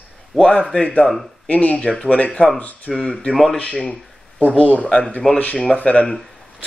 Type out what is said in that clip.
What have they done in Egypt when it comes to demolishing qubur and demolishing, mathalan,